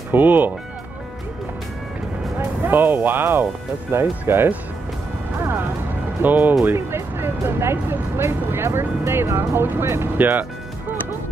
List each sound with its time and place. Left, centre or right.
0.1 s speech: right
2.3 s speech: right
5.4 s music: right
6.2 s speech: right